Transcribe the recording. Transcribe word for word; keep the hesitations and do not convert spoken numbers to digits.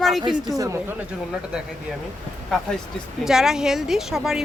কিন্তু হবে। মতন। এই যে ওড়নাটা দেখাই দিই আমি, কাঁথা স্টিচ। যারা হেলদি সবারই।